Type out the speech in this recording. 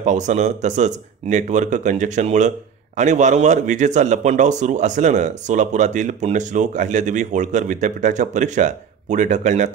पावसानं तसंच नेटवर्क कंजेशनमुळं आणि वारंवार विजेचा लपंडाव सुरू असल्यानं सोलापुरातील पुण्यश्लोक अहिल्यादेवी होळकर विद्यापीठाच्या परीक्षा पुढे ढकलण्यात.